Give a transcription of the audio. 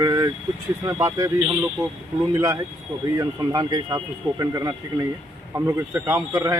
कुछ इसमें बातें भी हम लोग को क्लू मिला है, जिसको भी अनुसंधान के हिसाब से उसको ओपन करना ठीक नहीं है। हम लोग इससे काम कर रहे हैं।